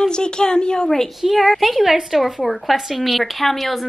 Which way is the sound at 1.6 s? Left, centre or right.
Centre.